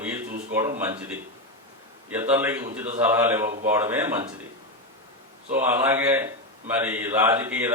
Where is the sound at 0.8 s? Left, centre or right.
Centre.